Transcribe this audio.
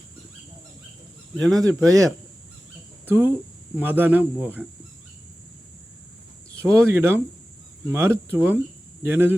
எனது பெயர் து. மதன மோகன். சோதிடம், மருத்துவம் எனது.